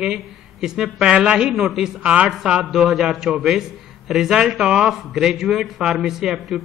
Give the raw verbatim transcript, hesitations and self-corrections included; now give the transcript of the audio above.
इसमें पहला ही नोटिस आठ सात दो हज़ार चौबीस, result of graduate pharmacy aptitude।